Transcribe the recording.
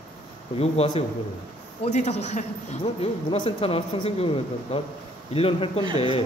요구하세요, 그거를. 어디다가요? 문화센터나 평생교육에 나 1년 할 건데.